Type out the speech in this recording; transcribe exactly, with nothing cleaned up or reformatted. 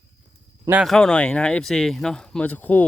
หน้าเข้าหน่อยนะ FC เนาะเมื่อสักครู่